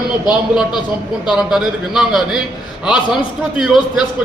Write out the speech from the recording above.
బాంబులంట చంపుకుంటారంట అనేది విన్నాం. కానీ ఆ సంస్కృతి ఈరోజు.